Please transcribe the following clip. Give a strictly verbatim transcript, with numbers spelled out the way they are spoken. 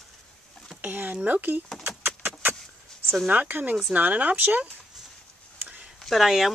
And Moki. So not coming's not an option, but I am.